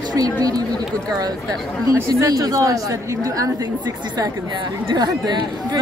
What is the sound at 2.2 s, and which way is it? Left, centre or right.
Speech, right.